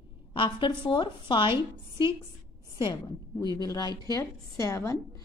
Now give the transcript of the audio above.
After 4, 5, 6, 7. We will write here 7.